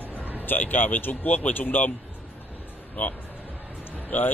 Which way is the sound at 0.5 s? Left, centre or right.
Left.